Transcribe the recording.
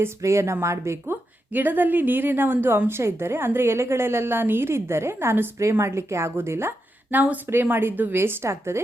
ಸ್ಪ್ರೇಯನ್ನು ಮಾಡಬೇಕು. ಗಿಡದಲ್ಲಿ ನೀರಿನ ಒಂದು ಅಂಶ ಇದ್ದರೆ, ಅಂದರೆ ಎಲೆಗಳಲ್ಲೆಲ್ಲ ನೀರಿದ್ದರೆ ನಾನು ಸ್ಪ್ರೇ ಮಾಡಲಿಕ್ಕೆ ಆಗೋದಿಲ್ಲ, ನಾವು ಸ್ಪ್ರೇ ಮಾಡಿದ್ದು ವೇಸ್ಟ್ ಆಗ್ತದೆ.